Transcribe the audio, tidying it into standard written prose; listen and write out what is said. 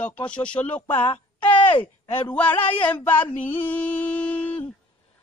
Ọ̀kan ṣoṣo ló pa. Ẹ̀rù aráyé ń bà mí.